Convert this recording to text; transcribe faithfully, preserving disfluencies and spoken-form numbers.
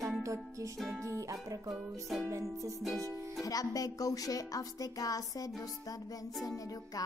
Tam totiž nudí a prokousat ven se snaží. Hrabe, kouše a vzteká se, dostat ven se nedokáže.